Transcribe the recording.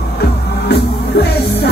Questa.